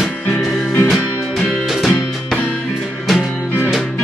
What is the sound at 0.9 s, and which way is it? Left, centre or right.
Music, centre.